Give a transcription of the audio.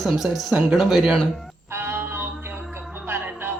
സംസാരിച്ച് സങ്കടം വരികയാണ്. ആ, ഓക്കെ ഓക്കെ, ഉമ്മ പറയട്ടോ.